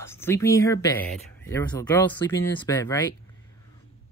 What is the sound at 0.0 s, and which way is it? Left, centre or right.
Speech, centre.